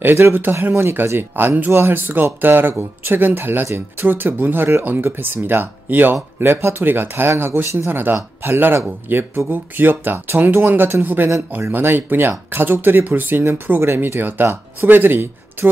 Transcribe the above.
애들부터 할머니까지 안 좋아할 수가 없다라고 최근 달라진 트로트 문화를 언급했습니다. 이어 레파토리가 다양하고 신선하다. 발랄하고 예쁘고 귀엽다. 정동원 같은 후배는 얼마나 이쁘냐. 가족들이 볼 수 있는 프로그램이 되었다. 후배들이